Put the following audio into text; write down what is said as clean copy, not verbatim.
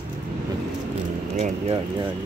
Yan, yan, yan.